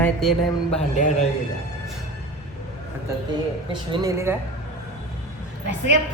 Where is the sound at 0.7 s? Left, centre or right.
Left.